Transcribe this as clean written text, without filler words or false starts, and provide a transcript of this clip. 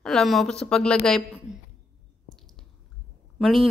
Alam mo, sa paglagay, malinis.